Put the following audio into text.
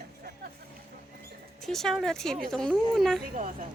ที่เช่าเรือถีบอยู่ตรงนู้นนะ